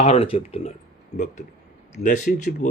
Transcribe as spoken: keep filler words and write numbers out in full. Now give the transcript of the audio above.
ఉదాహరణ చెప్తున్నాడు భక్తుడు. నశించిపో.